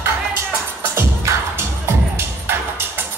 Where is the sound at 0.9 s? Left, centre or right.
Right.